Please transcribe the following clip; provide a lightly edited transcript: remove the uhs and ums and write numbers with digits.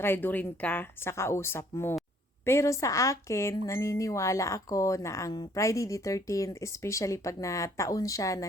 Traydurin ka sa kausap mo. Pero sa akin, naniniwala ako na ang Friday the 13th, especially pag nataon siya na